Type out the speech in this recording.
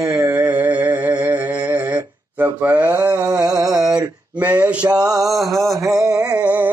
सफर में शाह है।